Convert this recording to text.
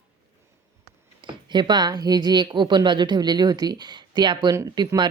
हे पहा, ही जी एक ओपन बाजू ठेवलेली होती ती आपण टिप मारून.